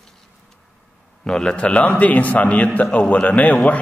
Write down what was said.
نو الله تعالی هم د انسانیت ته اولنی وحی.